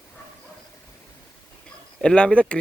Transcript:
എല്ലാവിധ.